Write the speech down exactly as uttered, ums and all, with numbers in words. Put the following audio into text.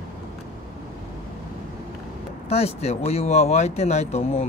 大してお湯は沸いてないと思うん。